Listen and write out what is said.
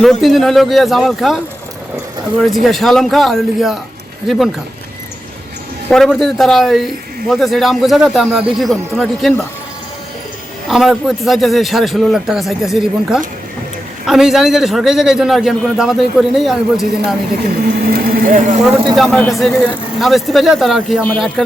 লোক তিনজন হলো গিয়া জামাল খা, তারপরে হচ্ছে গিয়া শাহ আলম খা, আর হলো গিয়া রিপন খা। পরবর্তীতে তারা এই বলতেছে এটা আমগো জায়গা, তা আমরা বিক্রি করবো, তোমরা কি কিনবা? আমার চাইতেছে 16.5 লাখ টাকা চাইতেছে রিপন খা। আমি জানি যে এটা সরকারি জায়গায়, এই জন্য আর কি আমি কোনো দামাদামি করি নাই। আমি বলছি যে না, আমি এটা কিনবো। পরবর্তীতে আমার কাছে না বেচতে পারি তারা আর কি আমার আটকা।